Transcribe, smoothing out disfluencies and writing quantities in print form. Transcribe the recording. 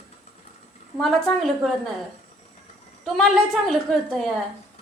मला चांगलं कळत नाही, तुम्हाला लय चांगलं कळतं या.